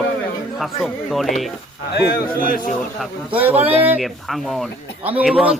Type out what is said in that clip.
শাসক দলে ধূপগুড়িতে অর্থাৎ উত্তরবঙ্গে ভাঙন এবং।